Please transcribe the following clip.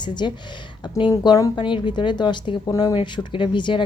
যে আপনি গরম পানির ভিতরে 10 থেকে 15 মিনিট শুটকিটা ভিজিয়ে।